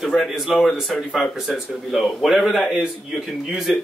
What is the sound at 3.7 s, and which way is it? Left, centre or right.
Speech, centre.